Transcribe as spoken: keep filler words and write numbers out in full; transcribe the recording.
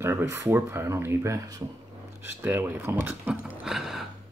They're about four pound on eBay, so stay away from it.